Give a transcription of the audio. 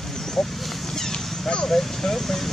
ដាច់បែកឈើពេល។